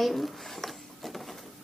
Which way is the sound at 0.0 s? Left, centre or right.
Centre.